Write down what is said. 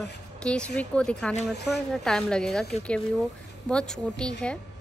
केशवी को दिखाने में थोड़ा सा टाइम लगेगा क्योंकि अभी वो बहुत छोटी है।